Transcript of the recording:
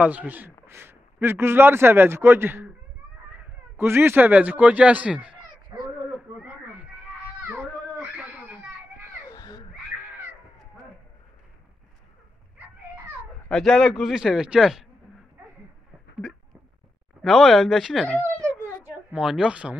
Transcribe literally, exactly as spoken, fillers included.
Biz. Biz kuzuları sevecek. Koy. Kuzuyu sevecek. Koy gelsin. Yok yok yok. Yok yok yok. Ha, gel kuzuyu sevek gel. Ne var elindeki nedir? Manyaksan.